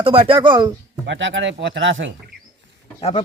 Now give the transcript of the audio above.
તો બટાકો. બટાકા ને પોતરા છે. આપણે.